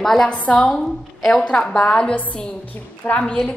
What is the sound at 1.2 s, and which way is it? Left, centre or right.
A woman's voice, centre.